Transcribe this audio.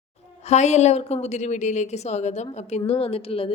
Hi, എല്ലാവർക്കും പുതിയൊരു വീഡിയോയിലേക്ക് സ്വാഗതം. അപ്പോൾ ഇന്നും വന്നിട്ടുള്ളത്